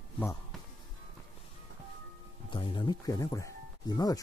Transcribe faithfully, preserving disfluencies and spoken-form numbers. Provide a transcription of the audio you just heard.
まあ、ダイナミックやね、これ。今が。